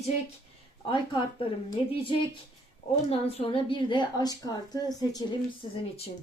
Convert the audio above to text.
Ay kartlarım ne diyecek? Ondan sonra bir de aşk kartı seçelim sizin için.